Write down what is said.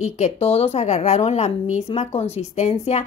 Y que todos agarraron la misma consistencia.